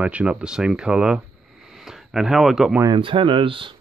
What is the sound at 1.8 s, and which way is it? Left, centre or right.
Speech, centre.